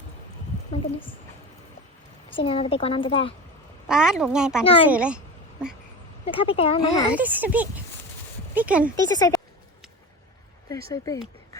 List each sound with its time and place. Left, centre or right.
2.3 s a woman's voice: left
3.8 s a woman's voice: centre
4.6 s a woman's voice: left
4.9 s a woman's voice: centre
6.2 s a woman's voice: left
7.1 s a woman's voice: centre
9.0 s speech: centre
10.9 s speech: centre